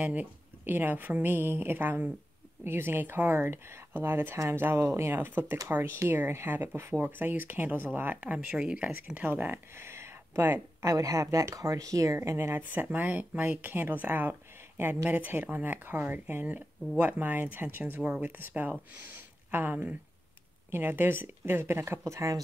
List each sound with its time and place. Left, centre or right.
0.0 s speech: right
9.0 s speech: right
10.9 s speech: right
12.2 s speech: right
12.9 s speech: right
22.0 s speech: right